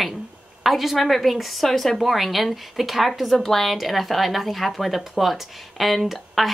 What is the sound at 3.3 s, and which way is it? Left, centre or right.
A woman's voice, centre.